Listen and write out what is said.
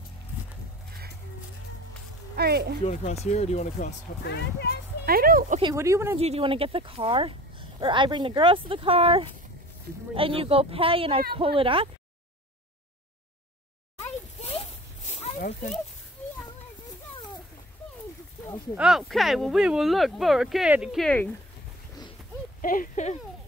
All right. Do you want to cross here or do you want to cross up there? I don't, okay, what do you want to do? Do you want to get the car? Or I bring the girls to the car and you go pay and I pull it up? Okay. Okay, well, we will look for a Candy King.